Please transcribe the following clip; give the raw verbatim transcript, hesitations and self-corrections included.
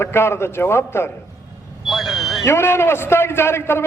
ಸರ್ಕಾರದ ಜವಾಬ್ದಾರಿ. ಇವರೇನು ಹೊಸದಾಗಿ ಜಾರಿಗೆ ತರಬೇಕು.